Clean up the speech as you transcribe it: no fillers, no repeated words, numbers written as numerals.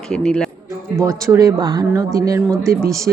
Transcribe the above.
নিলাম। বছরে 52 দিনের মধ্যে বিশেষ।